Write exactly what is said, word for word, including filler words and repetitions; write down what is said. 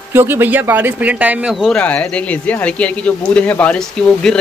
क्योंकि भैया बारिश प्रेजेंट टाइम में हो रहा है। देख लीजिए हल्की हल्की जो बूंद है बारिश की वो गिर।